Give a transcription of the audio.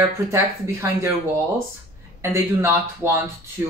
They're protected behind their walls and they do not want to